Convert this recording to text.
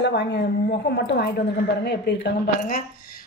வாங்கி முகம் மட்டும் வாங்கிட்டு வந்திருக்கேன் பாருங்கள், எப்படி இருக்காங்கன்னு பாருங்கள்.